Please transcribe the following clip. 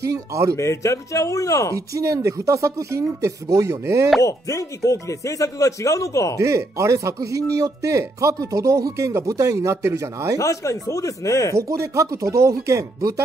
品ある。めちゃくちゃ多いな。 1年で2作品ってすごいよね。あ、前期後期で制作が違うのか。で、あれ作品によって各都道府県が舞台になってるじゃない？確かにそうですね。ここで各都道府県舞台